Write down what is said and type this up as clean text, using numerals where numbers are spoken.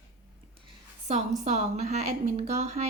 22 นะคะแอดมินก็ให้